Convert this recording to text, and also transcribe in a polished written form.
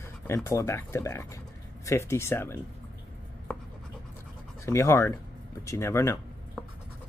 And pour back to back. 57. It's going to be hard, but you never know.